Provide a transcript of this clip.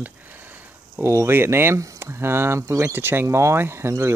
or Vietnam. We went to Chiang Mai and really